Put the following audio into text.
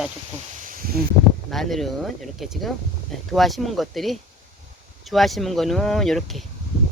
좋고. 마늘은 이렇게 지금 도화 심은 것들이, 주화 심은 거는 이렇게.